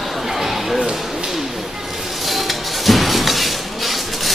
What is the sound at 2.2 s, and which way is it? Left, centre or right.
Music, centre.